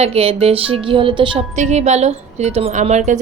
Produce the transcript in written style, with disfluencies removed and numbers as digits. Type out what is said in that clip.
লাগে। দেশি ঘি হলে তো সব থেকেই ভালো। যদি তোমার আমার কাছে।